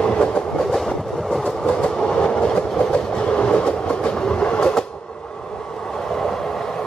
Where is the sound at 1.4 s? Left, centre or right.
Left.